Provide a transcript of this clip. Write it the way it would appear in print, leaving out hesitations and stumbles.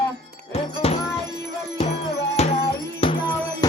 रखुमाई वल्लभा राईच्या.